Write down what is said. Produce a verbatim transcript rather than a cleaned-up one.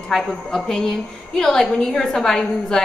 Type of opinion. You know, like when you hear somebody who's like,